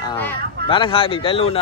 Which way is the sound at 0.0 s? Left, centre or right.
Centre.